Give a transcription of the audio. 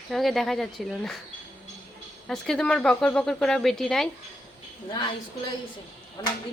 তোমাকে দেখা যাচ্ছিল না। আজকে তোমার বকর বকর করা বেটি নাই? না, স্কুলে গেছে অনেকদিন।